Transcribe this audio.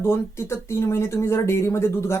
2 ते 3 महिने तुम्ही जर डेअरीमध्ये दूध घातलं.